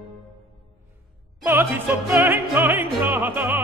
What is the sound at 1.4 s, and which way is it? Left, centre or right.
Opera, centre.